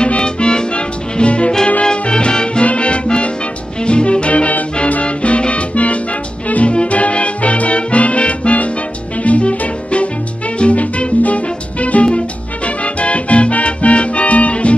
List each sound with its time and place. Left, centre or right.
0.0 s music: left